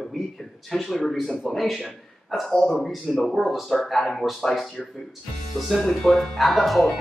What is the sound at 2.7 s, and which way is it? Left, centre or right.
Speech, centre.